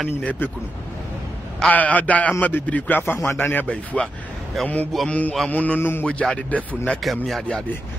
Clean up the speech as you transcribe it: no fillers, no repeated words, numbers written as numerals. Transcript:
No nyinaa pɛ kunu ada ama bebree kura fa ho adane abayifoɔ a ɔmo nonom mogya ade da funnaka mu ne adeade.